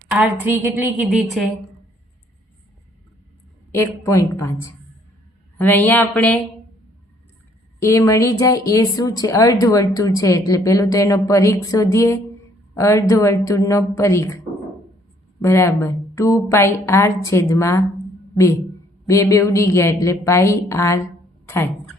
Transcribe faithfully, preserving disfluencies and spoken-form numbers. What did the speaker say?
R three કેટલી કીધી છે? એક પોઈન્ટ પાંચ. હવે અહીંયા આપણે એ મળી જાય. એ શું છે? અર્ધવર્તુળ છે, એટલે પેલું તો એનો પરિઘ શોધીએ. અર્ધવર્તુળનો પરિઘ બરાબર two pi R છેદમાં બે. બે બે ઉડી ગયા એટલે પાઈ આર થાય.